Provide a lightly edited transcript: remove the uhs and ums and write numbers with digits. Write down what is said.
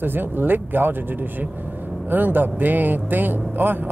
Legal de dirigir, anda bem, tem... Ó,